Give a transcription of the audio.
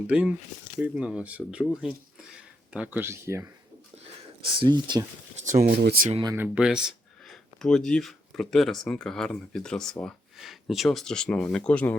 Один видно, ось другий також є. Світі в цьому році у мене без плодів, проте рослинка гарно відросла. Нічого страшного, не кожного.